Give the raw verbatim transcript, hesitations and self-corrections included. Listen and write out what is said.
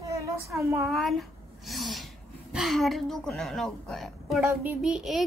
लो सामान, पैर दुखने लग गए और अभी भी एक।